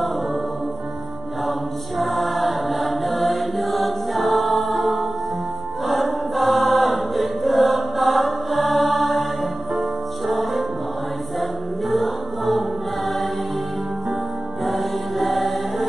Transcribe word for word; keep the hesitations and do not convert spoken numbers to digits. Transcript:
Lòng Cha là nơi nương náu, khấn vang tình thương bác ái cho hết mọi dân nước hôm nay. Đây lễ.